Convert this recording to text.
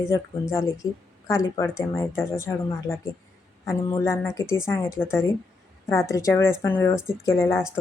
झटकून झाले की खाली पडते मग एकदाचा झाडू मारला की. आणि मुलांना किती सांगितलं तरी रात्रीच्या वेळेस पण व्यवस्थित केलेला असतो.